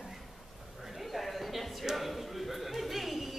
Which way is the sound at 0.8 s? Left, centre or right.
Centre.